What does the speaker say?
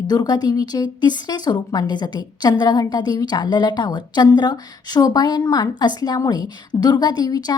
दुर्गा देवीचे तिसरे स्वरूप मानले जाते. चंद्रघंटा देवीच्या ललाटावर चंद्र शोभायमान असल्यामुळे दुर्गा देवीच्या.